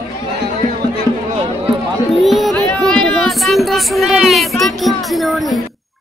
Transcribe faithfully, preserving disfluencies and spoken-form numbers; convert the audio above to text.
ये देखो, बहुत सुंदर सुंदर मिट्टी के खिलौने।